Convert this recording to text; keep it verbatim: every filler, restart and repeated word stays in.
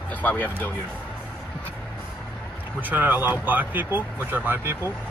That's why we have a dill here. We're trying to allow black people, which are my people,